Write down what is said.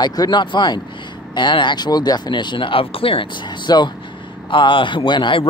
I could not find an actual definition of clearance. So when I